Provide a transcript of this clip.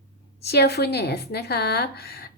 Cheerfulness นะคะ